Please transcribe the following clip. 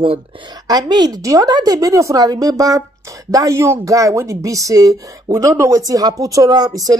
One. I mean, the other day, many of una remember that young guy when he be say, we don't know what happened to him. He said,